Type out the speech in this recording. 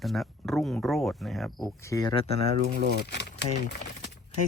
ตนรุ่งโรจน์นะครับ โอเค รัตนรุ่งโรจน์ให้